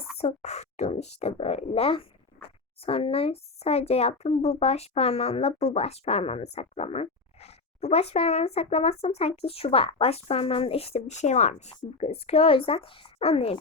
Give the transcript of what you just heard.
Soktum işte böyle. Sonra sadece yaptım bu baş parmağımla bu baş parmağımı saklamak. Bu baş parmağımı saklamazsam sanki şu baş parmağımda işte bir şey varmış gibi gözüküyor. O yüzden anlayabilirim.